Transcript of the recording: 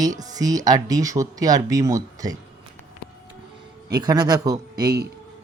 C আর D সত্যি আর B মধ্যে। এখানে দেখো এই।